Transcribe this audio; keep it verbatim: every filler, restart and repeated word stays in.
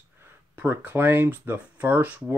Proclaims the first